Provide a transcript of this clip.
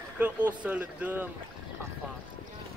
Că o să-l dăm afară.